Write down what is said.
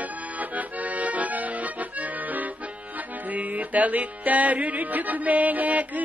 Кыталыктар үрдүк мэҥэ.